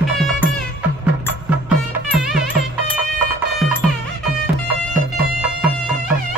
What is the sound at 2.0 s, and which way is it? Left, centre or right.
Music, centre.